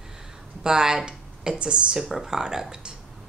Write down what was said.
But it's a super product.